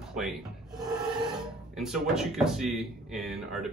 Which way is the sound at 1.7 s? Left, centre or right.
Centre.